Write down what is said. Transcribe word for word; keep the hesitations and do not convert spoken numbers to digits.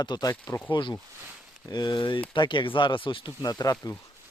То так проходжу. Е, так як зараз ось тут натрапив.